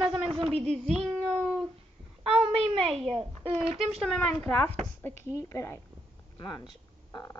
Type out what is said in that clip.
Mais ou menos um videozinho. À 1:30. Temos também Minecraft aqui. Espera aí. Manos.